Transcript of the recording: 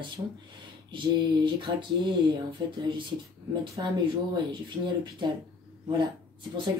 J'ai craqué et en fait j'ai essayé de mettre fin à mes jours et j'ai fini à l'hôpital. Voilà, c'est pour ça que